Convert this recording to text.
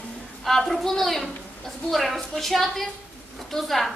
Пропонуємо збори розпочати. Хто за?